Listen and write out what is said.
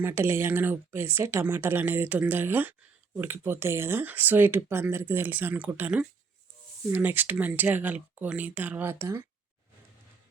టమాటాలు వేయంగానే ఉప్పు వేస్తే టమాటాలు అనేది తొందరగా ఉడికిపోతాయి కదా. సో ఈ టిప్ అందరికీ తెలుసు అనుకుంటాను. నెక్స్ట్ మంచిగా కలుపుకొని తర్వాత.